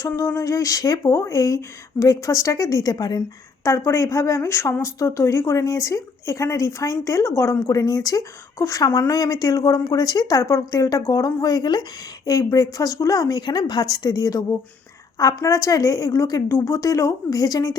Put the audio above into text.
পছন্দ অনুযায়ী শেপও এই ব্রেকফাস্টটাকে দিতে পারেন। তারপরে এভাবে আমি সমস্ত তৈরি করে নিয়েছি। এখানে রিফাইন তেল গরম করে নিয়েছি, খুব সামান্যই আমি তেল গরম করেছি। তারপর তেলটা গরম হয়ে গেলে এই ব্রেকফাস্টগুলো আমি এখানে ভাজতে দিয়ে দেবো। আপনারা চাইলে এগুলোকে ডুবো তেলেও ভেজে নিতে।